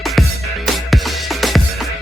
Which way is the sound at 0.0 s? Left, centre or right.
Centre.